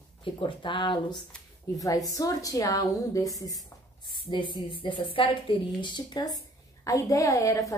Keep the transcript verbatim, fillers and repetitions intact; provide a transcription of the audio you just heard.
Recortá-los e vai sortear um desses, desses, dessas características. A ideia era fazer